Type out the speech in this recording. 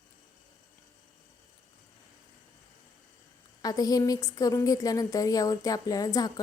आता हे मिक्स करून घेतल्यानंतर यावरती आपल्याला झाकण.